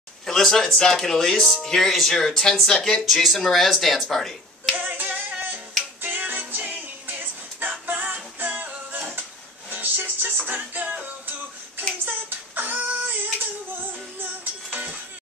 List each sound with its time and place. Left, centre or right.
0.3 s speech: centre
4.7 s music: right
12.0 s child singing: right
14.2 s music: right